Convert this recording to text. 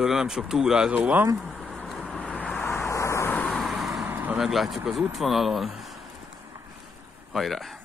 Nem sok túrázó van. Ha meglátjuk az útvonalon. Hajrá!